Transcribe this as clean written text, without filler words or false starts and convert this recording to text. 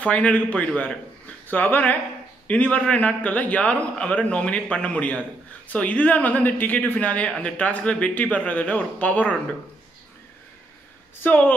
ஃபைனலுக்கு போயிடுவார். ஸோ அவரை இனி வர்ற நாட்களில் யாரும் அவரை நாமினேட் பண்ண முடியாது. ஸோ இதுதான் வந்து அந்த டிக்கெட்டு ஃபினாலே அந்த டாஸ்கில் வெற்றி பெறதோட ஒரு பவர் உண்டு. ஸோ.